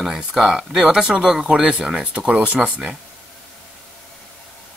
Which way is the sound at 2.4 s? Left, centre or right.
Right.